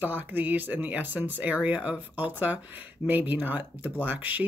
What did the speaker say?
Stock these in the Essence area of Ulta. Maybe not the Blacksheep.